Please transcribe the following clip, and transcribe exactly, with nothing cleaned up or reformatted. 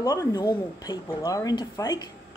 A lot of normal people are into fake.